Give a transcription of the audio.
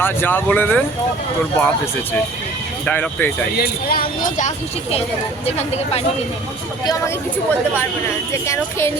যা বলে দে, তোর বাপ এসেছে, ডায়লগটা এটাই। তাহলে আমিও যা খুশি খেয়ে নেবো যেখান থেকে পানি কিনে, কেউ আমাকে কিছু বলতে পারবে না যে কেন খেয়ে।